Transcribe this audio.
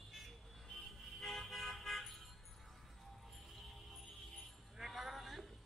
টাকাটা নেন।